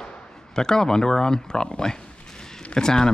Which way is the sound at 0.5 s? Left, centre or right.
Left.